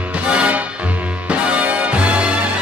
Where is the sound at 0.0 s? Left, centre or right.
Right.